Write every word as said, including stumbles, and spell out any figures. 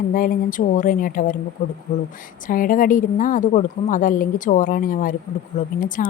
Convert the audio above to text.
എന്തായാലും ഞാൻ ചോറ് തന്നെ കേട്ടോ വരുമ്പോൾ കൊടുക്കുകയുള്ളൂ. ചായയുടെ കടി ഇരുന്നാൽ അത് കൊടുക്കും, അതല്ലെങ്കിൽ ചോറാണ് ഞാൻ വാരി കൊടുക്കുകയുള്ളൂ. പിന്നെ ചായ.